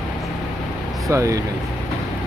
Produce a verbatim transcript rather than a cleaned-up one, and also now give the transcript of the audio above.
Isso aí, gente.